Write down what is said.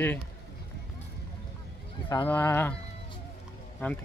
Di sana nanti.